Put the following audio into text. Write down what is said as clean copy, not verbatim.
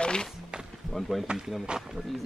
1.3 kilometers.